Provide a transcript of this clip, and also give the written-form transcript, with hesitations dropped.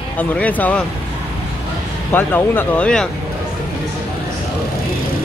Hamburguesa, va. Falta una todavía.